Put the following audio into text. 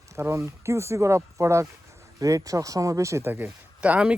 কারণ কিউসি করা product rate সবসময় বেশি থাকে। তা আমি।